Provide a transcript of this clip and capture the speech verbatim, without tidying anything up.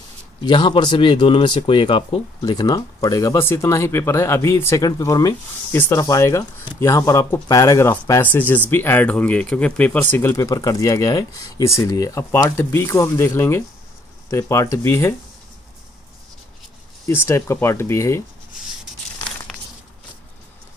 यहाँ पर से भी दोनों में से कोई एक आपको लिखना पड़ेगा। बस इतना ही पेपर है। अभी सेकंड पेपर में इस तरफ आएगा, यहाँ पर आपको पैराग्राफ पैसेजेस भी ऐड होंगे क्योंकि paper single paper कर दिया गया है इसीलिए। अब पार्ट बी को हम देख लेंगे, तो ये पार्ट बी है, इस टाइप का पार्ट बी है।